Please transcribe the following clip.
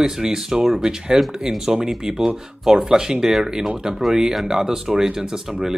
Restore, which helped in so many people for flushing their, temporary and other storage and system related.